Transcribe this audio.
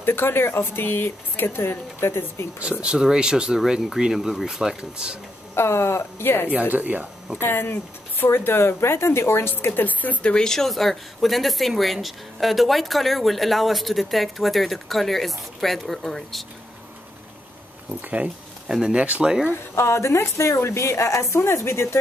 The color of the Skittle that is being processed. So the ratios of the red and green and blue reflectance. Yes. Yeah. Okay. And for the red and the orange Skittle, since the ratios are within the same range, the white color will allow us to detect whether the color is red or orange. Okay. And the next layer? The next layer will be, as soon as we determine